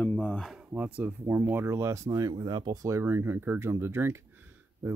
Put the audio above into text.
Lots of warm water last night with apple flavoring to encourage them to drink. They